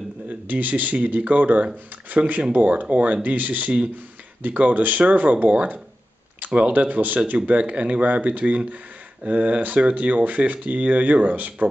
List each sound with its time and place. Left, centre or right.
0.3 s speech: right
7.4 s speech: right